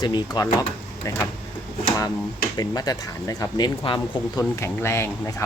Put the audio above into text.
จะมีกรล็อกนะครับ ความเป็นมาตรฐานนะครับ เน้นความคงทนแข็งแรงนะครับ